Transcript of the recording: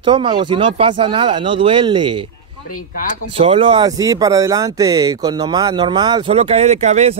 Estómago, si no pasa nada, no duele. Brincar con Solo así para adelante, con normal, solo caer de cabeza.